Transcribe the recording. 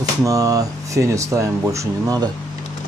На фене ставим больше не надо.